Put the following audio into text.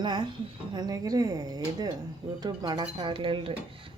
ನನಗೆ ರೀ ಇದು ಯೂಟ್ಯೂಬ್ ಮಾಡೋಕ್ಕಾಗಲಿಲ್ಲ ರೀ.